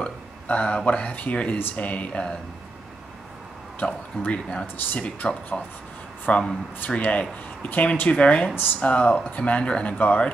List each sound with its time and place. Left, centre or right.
0.0 s speech: left
3.8 s speech: left